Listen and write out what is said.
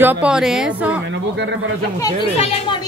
Yo por eso. Por lo menos busquen reparación ustedes.